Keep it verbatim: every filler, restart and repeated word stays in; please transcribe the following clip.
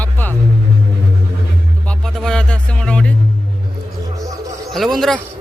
বাপ্পা, তো বাপ্পাতে বাজাতে আসছে মোটামুটি। হ্যালো বন্ধুরা।